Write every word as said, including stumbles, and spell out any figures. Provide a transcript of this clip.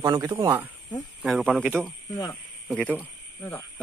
Panu kitu kumaha? Hmm? Ngahirupan nu kitu? Gimana? Nu kitu. Enggak.